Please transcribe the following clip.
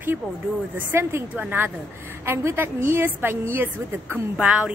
People do the same thing to another, and with that, years by years, with the compounding.